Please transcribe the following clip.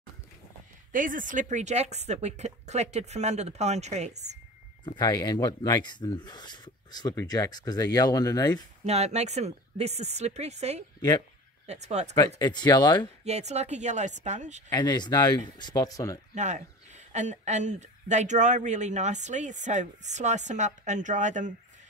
These are slippery jacks that we collected from under the pine trees. Okay, and what makes them slippery jacks? Because they're yellow underneath? No, it makes them, this is slippery, see? Yep. That's why it's called. But it's yellow? Yeah, it's like a yellow sponge. And there's no spots on it? No. And they dry really nicely, so slice them up and dry them.